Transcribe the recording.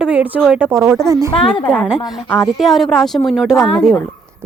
പേടിച്ചു പോയിട്ട് പുറകോട്ട് തന്നെ നിൽക്കുകയാണ്. ആദ്യത്തെ ആ ഒരു പ്രാവശ്യം മുന്നോട്ട് വന്നതേ ഉള്ളൂ.